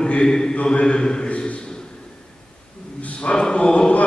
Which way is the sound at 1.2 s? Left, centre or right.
Left.